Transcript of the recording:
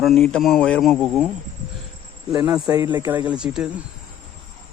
நீட்டமாக உயரமாக போகும். இல்லைன்னா சைடில் கிளை கிளச்சிட்டு.